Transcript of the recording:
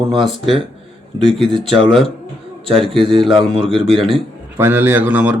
আজকে 2 কেজি চাউলের 4 কেজি লাল মুরগির বিরিয়ানি। ফাইনালি এখন আমার।